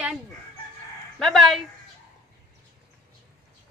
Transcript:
And bye-bye!